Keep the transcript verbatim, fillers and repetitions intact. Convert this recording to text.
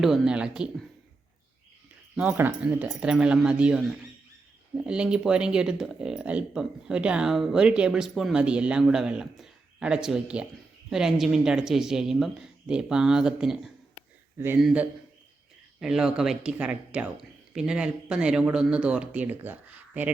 ഒന്ന് ഇളക്കി നോക്കണം എന്നിട്ട് അത്രയും വെള്ളം മതിയോ എന്ന്. അല്ലെങ്കിൽ പോരെങ്കിൽ ഒരു അല്പം ഒരു ഒരു ടേബിൾ സ്പൂൺ മതി എല്ലാം കൂടെ വെള്ളം. അടച്ച് വയ്ക്കുക. ഒരു അഞ്ച് മിനിറ്റ് അടച്ച് വെച്ച് കഴിയുമ്പം ഇത് പാകത്തിന് വെന്ത് വെള്ളമൊക്കെ വറ്റി കറക്റ്റാവും. പിന്നെ ഒരല്പനേരം കൂടെ ഒന്ന് തോർത്തിയെടുക്കുക. പെര.